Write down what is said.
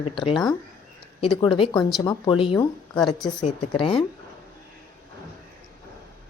விட்டுறலாம். இது கூடவே கொஞ்சமாக புளியும் கரைச்சி சேர்த்துக்கிறேன்.